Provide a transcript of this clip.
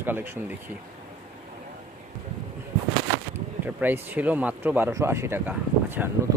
Collection দেখি। এটার price ছিল মাত্র 1280 টাকা। আচ্ছা, নতুন।